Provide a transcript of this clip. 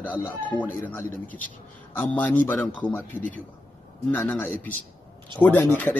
Da Allah a kowane irin hali da muke ciki. Amma ni ba zan koma PDP ba, ina nan a APC ko da ni kaɗai.